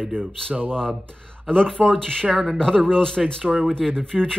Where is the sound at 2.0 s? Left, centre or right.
Left.